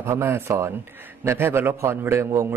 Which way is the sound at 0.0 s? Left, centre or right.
Right.